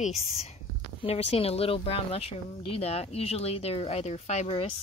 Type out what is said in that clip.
Never seen a little brown mushroom do that. Usually they're either fibrous.